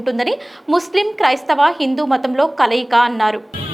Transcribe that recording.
ఉంటుందని, ముస్లిం, క్రైస్తవ, హిందూ మతంలో కలయిక అన్నారు.